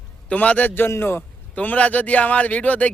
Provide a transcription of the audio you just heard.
তোমাদের জন্য। তোমরা যদি আমার ভিডিও দেখে।